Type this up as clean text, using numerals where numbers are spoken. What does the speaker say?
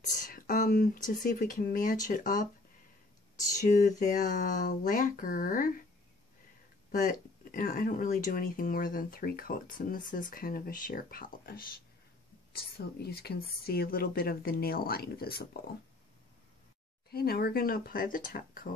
To see if we can match it up to the lacquer, but I don't really do anything more than 3 coats, and this is kind of a sheer polish, so you can see a little bit of the nail line visible. Okay, now we're going to apply the top coat.